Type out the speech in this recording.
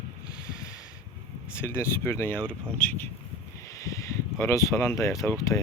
Sildin süpürdün yavru ponçik. Horoz falan da yer, tavuk da yer.